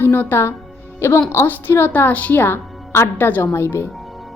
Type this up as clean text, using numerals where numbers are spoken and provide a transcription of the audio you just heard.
হীনতা এবং অস্থিরতা আসিয়া আড্ডা জমাইবে।